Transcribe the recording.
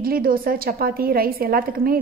Idli, dosa, chapati, rice எல்லாத்துக்குமே.